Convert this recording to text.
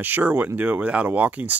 I sure wouldn't do it without a walking stick.